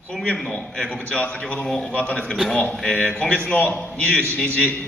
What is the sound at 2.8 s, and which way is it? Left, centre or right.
A man's voice, centre.